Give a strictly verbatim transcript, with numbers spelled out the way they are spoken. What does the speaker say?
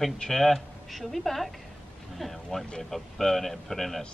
Pink chair. She'll be back. Yeah, it won't be if I burn it and put in a